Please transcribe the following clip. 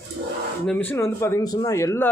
இந்த மிஷின் வந்து பார்த்தீங்கன்னு சொன்னால் எல்லா